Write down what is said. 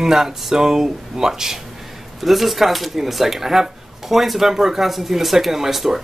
Not so much. But this is Constantine II. I have coins of Emperor Constantine II in my store.